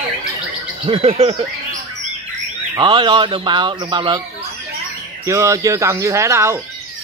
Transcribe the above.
Thôi thôi, đừng bạo lực. Chưa cần như thế đâu.